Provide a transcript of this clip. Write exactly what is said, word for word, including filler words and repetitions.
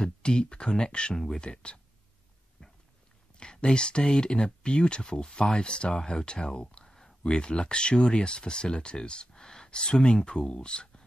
A deep connection with it. They stayed in a beautiful five-star hotel with luxurious facilities, swimming pools,